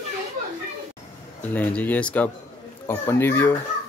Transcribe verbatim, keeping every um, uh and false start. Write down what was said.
लें जी, ये इसका ओपन रिव्यू है।